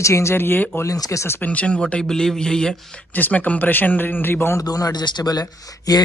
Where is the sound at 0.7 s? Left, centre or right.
Left.